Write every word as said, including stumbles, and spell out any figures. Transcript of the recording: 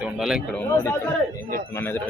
ఉండాలి. ఇక్కడ ఉన్నాడు ఇతను. ఏం చెప్తున్నాను అనేది.